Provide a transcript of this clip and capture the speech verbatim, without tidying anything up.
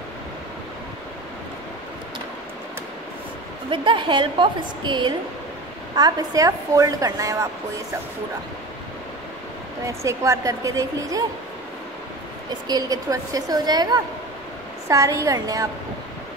With the help of scale आप इसे अब फोल्ड करना है आपको ये सब पूरा। तो ऐसे एक बार करके देख लीजिए, स्केल के थ्रू अच्छे से हो जाएगा। सारे ही करने हैं आपको।